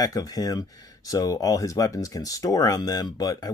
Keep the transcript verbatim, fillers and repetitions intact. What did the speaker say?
Of him, so all his weapons can store on them, but I